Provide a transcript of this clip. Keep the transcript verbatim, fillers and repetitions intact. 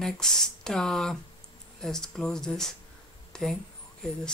Next, uh, let's close this thing. Okay, this.